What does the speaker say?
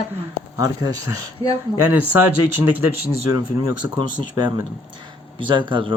Arkadaşlar. Yapma. Yani sadece içindekiler için izliyorum filmi, yoksa konusunu hiç beğenmedim. Güzel kadro.